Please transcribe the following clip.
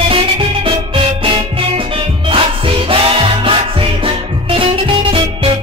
I see them, I see them.